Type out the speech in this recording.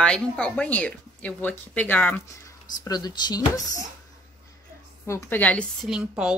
E limpar o banheiro. Eu vou aqui pegar os produtinhos. Vou pegar esse Limpol